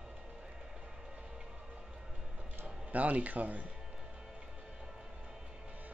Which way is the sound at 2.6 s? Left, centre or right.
Right.